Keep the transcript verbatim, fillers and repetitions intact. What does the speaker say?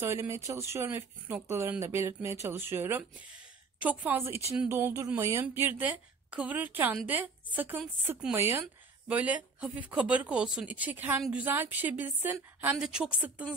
Söylemeye çalışıyorum ve püf noktalarını da belirtmeye çalışıyorum. Çok fazla içini doldurmayın. Bir de kıvırırken de sakın sıkmayın. Böyle hafif kabarık olsun. İçi hem güzel pişebilsin hem de çok sıktığınız